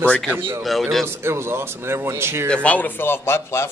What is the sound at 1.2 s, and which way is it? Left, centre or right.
Speech, right.